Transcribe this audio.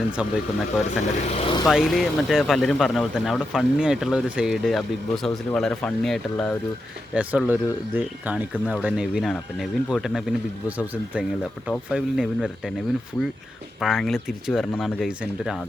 സംഭവിക്കുന്നൊക്കെ ഒരു സംഗതി. അപ്പോൾ അതിൽ മറ്റേ പലരും പറഞ്ഞ പോലെ തന്നെ അവിടെ ഫണ്ണി ആയിട്ടുള്ള ഒരു സൈഡ്, ആ ബിഗ് ബോസ് ഹൗസിൽ വളരെ ഫണ്ണി ആയിട്ടുള്ള ഒരു രസമുള്ളൊരു ഇത് കാണിക്കുന്നത് അവിടെ നെവിനാണ്. അപ്പോൾ നെവിൻ പോയിട്ടുണ്ടെങ്കിൽ പിന്നെ ബിഗ് ബോസ് ഹൗസിൽ തെങ്ങുള്ളത്. അപ്പോൾ ടോപ്പ് 5-ൽ നെവിൻ വരട്ടെ, നെവിൻ ഫുൾ പാങ്ങിൽ തിരിച്ച് വരണമെന്നാണ് ഗൈസ് എന്റെ ഒരു ആഗ്രഹം.